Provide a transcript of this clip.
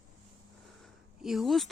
І густо.